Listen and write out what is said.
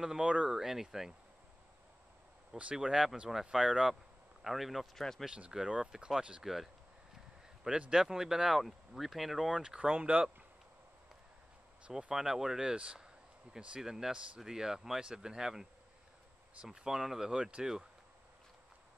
The motor or anything. We'll see what happens when I fire it up. I don't even know if the transmission's good or if the clutch is good. But it's definitely been out and repainted orange, chromed up. So we'll find out what it is. You can see the nests, the mice have been having some fun under the hood too.